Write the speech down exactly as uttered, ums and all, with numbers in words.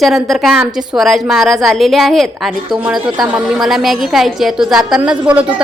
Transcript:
त्याच्यानंतर काय, आमचे स्वराज महाराज आलेले आहेत आणि तो म्हणत होता, "मम्मी, मला मॅगी खायची आहे." तो जातानाच बोलत होता.